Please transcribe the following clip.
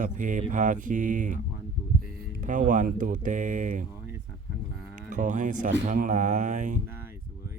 Sabbe bhāgī bhavantu te. Bhavantu te. ขอให้สัตว์ทั้งหลาย ขอให้สัตว์ทั้งหลาย ได้เสวย